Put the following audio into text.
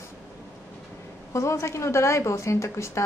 保存先のドライブを選択した。